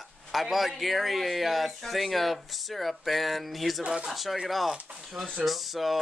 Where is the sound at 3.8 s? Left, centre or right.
Right.